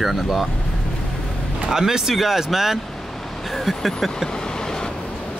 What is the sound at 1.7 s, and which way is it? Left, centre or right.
Speech, centre.